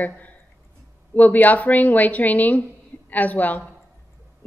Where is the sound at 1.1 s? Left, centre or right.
Left.